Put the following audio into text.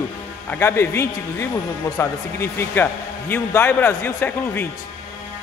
HB20, inclusive, moçada, significa Hyundai Brasil século 20.